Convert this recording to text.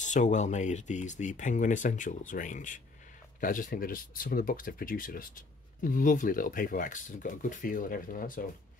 So well made, these, the Penguin Essentials range. I just think they're just, some of the books they've produced are just lovely little paperbacks. They've got a good feel and everything like that. So.